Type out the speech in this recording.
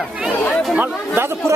दाजु पुरा।